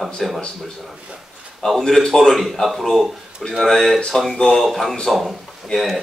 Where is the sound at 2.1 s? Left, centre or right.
Centre.